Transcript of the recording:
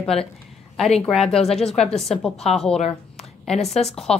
But I didn't grab those. I just grabbed a simple pot holder. And it says coffee.